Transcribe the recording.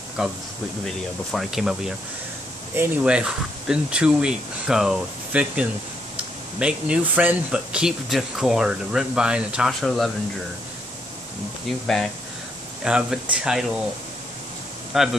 Got a quick video before I came over here. Anyway, been 2 weeks, so freaking make new friends, but keep Discord. Written by Natasha Levinger. You back. I have a title. I have a